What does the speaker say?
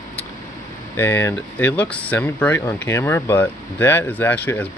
And it looks semi-bright on camera, but that is actually as